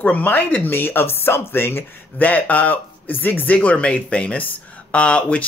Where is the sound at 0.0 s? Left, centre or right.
Left.